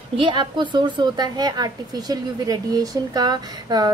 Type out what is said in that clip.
ये आपको सोर्स होता है artificial UV radiation का।